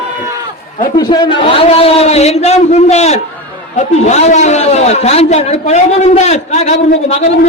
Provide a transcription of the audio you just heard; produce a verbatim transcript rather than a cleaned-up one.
अतिशय वा वा वा वा, एकदम सुंदर. अतिशय वा वा वा वा वा, छान छान. अरे पळवतो बिंदास, काय घाबरू नको, मागं बघू.